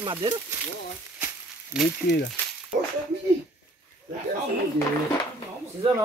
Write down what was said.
Madeira? Mentira. Poxa, menino. Precisa não.